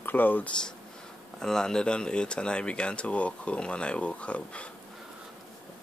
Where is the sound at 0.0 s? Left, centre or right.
Left.